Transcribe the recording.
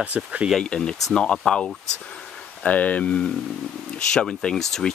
Of creating. It's not about showing things to each